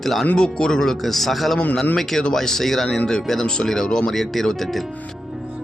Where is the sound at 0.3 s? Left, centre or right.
Centre.